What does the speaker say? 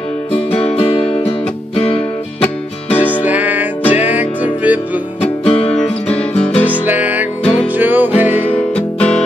Just like Jack the Ripper, just like Mojo Hand.